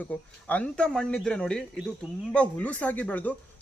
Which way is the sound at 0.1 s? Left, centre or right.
Left.